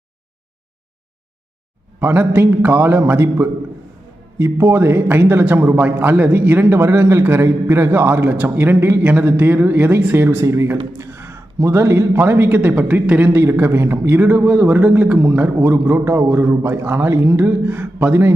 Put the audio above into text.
பணத்தின் கால மதிப்பு இப்போதே 5 லட்சம் ரூபாய் அல்லது 2 வருடங்களுக்கு பிறகு 6 லட்சம். இரண்டில் எனது தேர்வு எதை தேர்வு செய்வீர்கள்? முதலில் பணவீக்கத்தை பற்றி தெரிந்து இருக்க வேண்டும். 20 வருடங்களுக்கு முன்னர் ஒரு புரோட்டா 1 ரூபாய். ஆனால் இன்று 15.